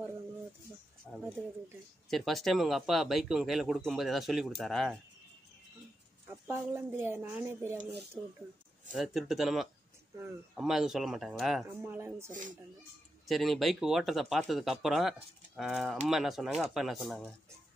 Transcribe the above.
வருவாங்க, பார்த்து கற்றுக்கிட்டேன். சரி, ஃபஸ்ட் டைம் உங்கள் அப்பா பைக்கு உங்கள் கையில் கொடுக்கும்போது ஏதாவது சொல்லி கொடுத்தாரா? அப்பாவுக்குலாம் தெரியாது, நானே தெரியாமல் எடுத்து விட்டேன். அதாவது திருட்டுத்தனமாக. ஆ. அம்மா எதுவும் சொல்ல மாட்டாங்களா? அம்மாலாம் எதுவும் சொல்ல மாட்டாங்க. சரி, நீ பைக்கு ஓட்டுறதை பார்த்ததுக்கப்புறம் அம்மா என்ன சொன்னாங்க, அப்பா என்ன சொன்னாங்க?